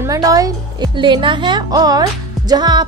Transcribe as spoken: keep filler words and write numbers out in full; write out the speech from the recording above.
Almond oil लेना है और जहां आप।